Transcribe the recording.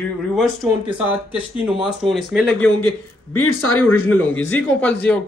Reverse stone के साथ कश्ती नुमा स्टोन इसमें लगे होंगे, बीट सारे ओरिजिनल होंगे। जीको पल।